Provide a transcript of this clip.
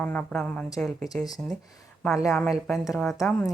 ఉన్నప్పుడు ఆమె మంచిగా హెల్ప్ చేసింది. మళ్ళీ ఆమె వెళ్ళిపోయిన తర్వాత.